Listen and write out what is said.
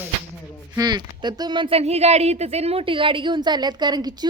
तर तुम्ही म्हणता ही गाडी इथंच आहे आणि मोठी गाडी घेऊन चालल्यात, कारण की.